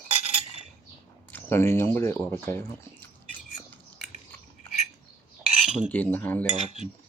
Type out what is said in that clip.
ตอนนี้ยังไม่ได้ออกไปไกลครับ เพิ่งกินอาหารแล้วครับผม